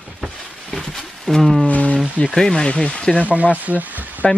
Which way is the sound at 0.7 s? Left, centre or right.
Centre.